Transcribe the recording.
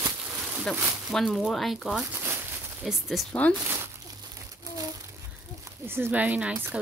The one more I got is this one. This is very nice.